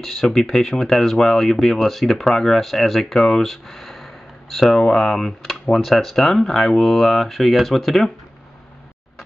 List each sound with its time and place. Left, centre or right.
0.0 s speech: centre